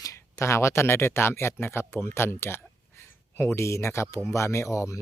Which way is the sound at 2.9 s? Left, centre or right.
Left.